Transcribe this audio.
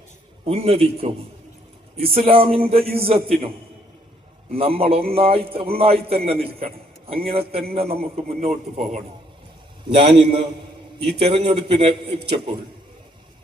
ഉന്നതിക്കും ഇസ്ലാമിന്റെ ഇസ്സത്തിനും നമ്മൾ ഒന്നായി ഒന്നായി തന്നെ നിൽക്കണം. അങ്ങനെ തന്നെ നമുക്ക് മുന്നോട്ട് പോകണം. ഞാൻ ഇന്ന് ഈ തെരഞ്ഞെടുപ്പിനെ വെച്ചപ്പോൾ.